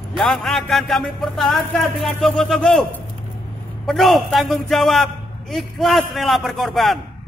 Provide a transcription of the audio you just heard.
Yang akan kami pertahankan dengan sungguh-sungguh, penuh tanggung jawab, ikhlas rela berkorban.